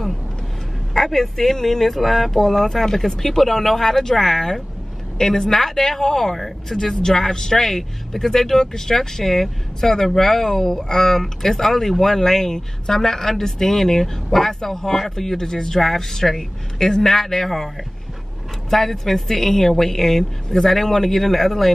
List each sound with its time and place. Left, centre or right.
0.9 s speech: centre
6.7 s speech: left
15.8 s speech: centre
18.7 s speech: centre